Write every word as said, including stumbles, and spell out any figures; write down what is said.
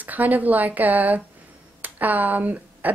Kind of like a, um, a